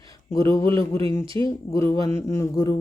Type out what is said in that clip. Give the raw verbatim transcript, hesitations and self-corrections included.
గురువుల గురించి గురువ గురువు.